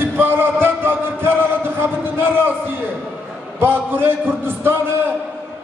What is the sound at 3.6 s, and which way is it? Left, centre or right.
Speech, right.